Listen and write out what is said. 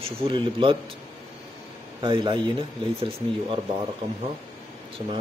شوفوا لي ال blood، هاي العينة اللي هي 304 رقمها، تمام.